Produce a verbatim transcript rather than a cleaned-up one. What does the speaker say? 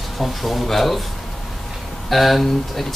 Control valve, and it's